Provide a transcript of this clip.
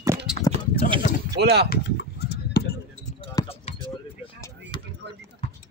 Bola.